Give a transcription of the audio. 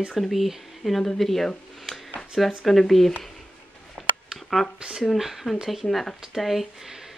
It's gonna be another video, so that's gonna be up soon. I'm taking that up today.